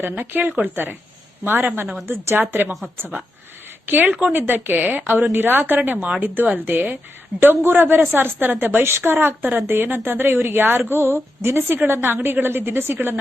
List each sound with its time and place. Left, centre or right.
0.0 s a woman's voice: right